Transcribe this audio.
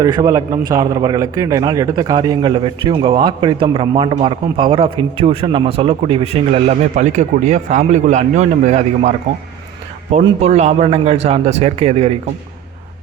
ரிஷப லக்னம் சார்ந்தவர்களுக்கு இன்றைய நாள் எடுத்த காரியங்களில் வெற்றி. உங்கள் வாக்குப்பளித்தம் பிரம்மாண்டமாக இருக்கும். Power of intuition, நம்ம சொல்லக்கூடிய விஷயங்கள் எல்லாமே பலிக்கக்கூடிய, ஃபேமிலிக்குள்ள அந்யோன்யம் மிக அதிகமாக இருக்கும். பொன் பொருள் ஆபரணங்கள் சார்ந்த சேர்க்கை அதிகரிக்கும்.